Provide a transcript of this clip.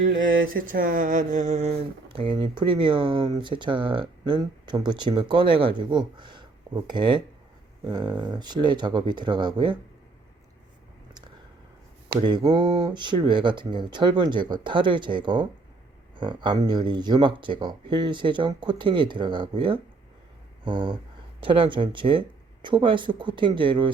실내 세차는 당연히 프리미엄 세차는 전부 짐을 꺼내 가지고 그렇게 실내 작업이 들어가고요. 그리고 실외 같은 경우는 철분 제거, 타르 제거, 앞유리 유막 제거, 휠 세정 코팅이 들어가고요. 차량 전체 초발수 코팅제로.